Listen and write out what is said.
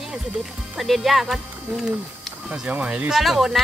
นี่ให้เสด็จย่าก่อน ถ้าเสียมาให้รี ก็แล้วโอนนะ